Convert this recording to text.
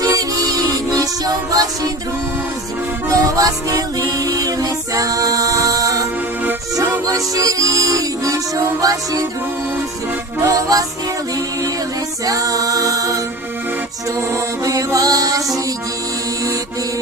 Рідні, що ваші друзі до вас хилилися, що ваші рідні, що ваші друзі до вас хилилися, щоби ваші діти.